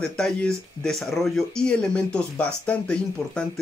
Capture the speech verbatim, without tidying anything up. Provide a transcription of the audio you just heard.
Detalles, desarrollo y elementos bastante importantes.